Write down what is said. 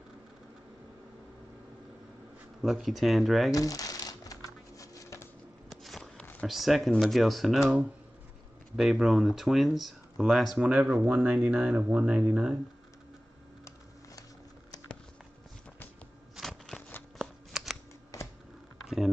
Lucky Tan Dragon. Our second Miguel Sano. Baybro and the Twins. The last one ever, 199 of 199. And